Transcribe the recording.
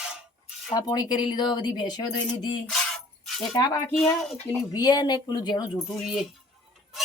આ પોણી કરી લીધો, બધી ભેંસો દોઈ લીધી. એક આ બાકી હે, એક પેલી ઊભી હે ને એક પેલું જેનું જૂઠું રીએ.